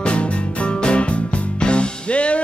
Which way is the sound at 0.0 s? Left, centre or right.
Left.